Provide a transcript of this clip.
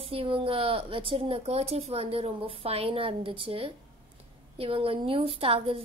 இவங்க வச்சுருந்த கர்ச்சிஃப் வந்து ரொம்ப ஃபைனாக இருந்துச்சு. இவங்க நியூ ஸ்டாக்கிஸ்ட்.